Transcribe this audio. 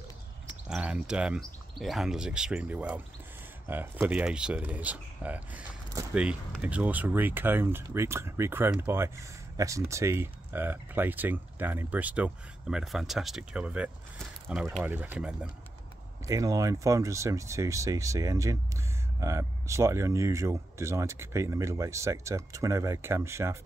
And it handles extremely well for the age that it is. The exhausts were rechromed by S&T plating down in Bristol. They made a fantastic job of it, and I would highly recommend them. Inline 572cc engine, slightly unusual, designed to compete in the middleweight sector, twin overhead camshaft.